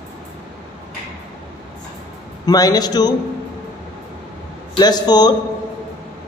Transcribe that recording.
-2 +4।